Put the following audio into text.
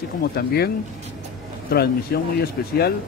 Así como también transmisión muy especial.